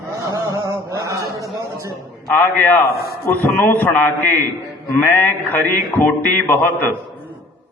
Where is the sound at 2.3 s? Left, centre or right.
Left.